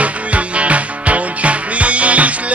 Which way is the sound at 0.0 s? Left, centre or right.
Right.